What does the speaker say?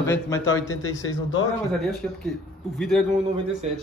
Mas tá 86 no toque? Não, mas ali acho que é porque o vidro é do 97.